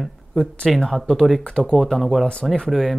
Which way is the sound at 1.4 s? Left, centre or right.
Left.